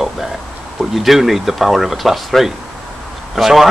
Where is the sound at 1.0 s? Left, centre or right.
Centre.